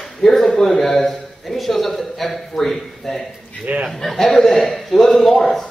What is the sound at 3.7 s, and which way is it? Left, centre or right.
Speech, right.